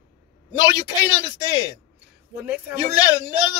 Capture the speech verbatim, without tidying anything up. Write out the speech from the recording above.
No, you can't understand. Well, next time you let another.